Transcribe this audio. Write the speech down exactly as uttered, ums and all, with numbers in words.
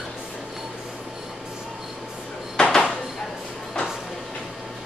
Just at a time like.